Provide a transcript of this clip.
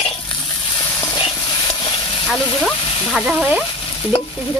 আলুগুলো ভাজা হয়ে বেশ কিছুটা।